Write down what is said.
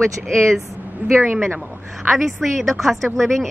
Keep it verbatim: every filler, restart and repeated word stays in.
Which is very minimal. Obviously, the cost of living